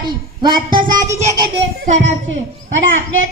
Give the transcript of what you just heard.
વાત તો સાચી છે કે દેશ ખરાબ છે, પણ આપણે.